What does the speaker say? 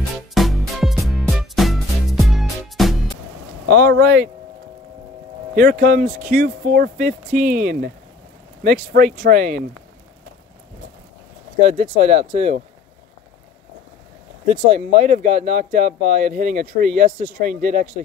All right, here comes Q415, mixed freight train. It's got a ditch light out too. Ditch light might have got knocked out by it hitting a tree. Yes, this train did actually